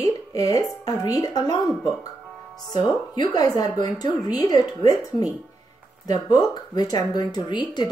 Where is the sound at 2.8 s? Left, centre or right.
Left.